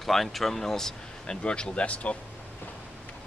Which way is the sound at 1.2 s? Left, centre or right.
Left.